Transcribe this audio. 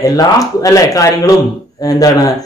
എല്ലാ അല്ലെ കാര്യങ്ങളും എന്താണ്?